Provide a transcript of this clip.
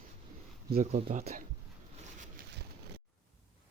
Закладати.